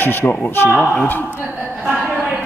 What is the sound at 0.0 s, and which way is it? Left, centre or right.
Speech, left.